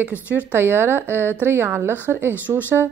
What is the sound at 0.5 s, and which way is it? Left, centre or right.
A woman's voice, right.